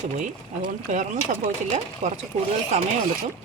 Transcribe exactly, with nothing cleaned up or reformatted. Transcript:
പോയി. അതുകൊണ്ട് വേറൊന്നും സംഭവിച്ചില്ല. കുറച്ച് കൂടുതൽ സമയമെടുക്കും.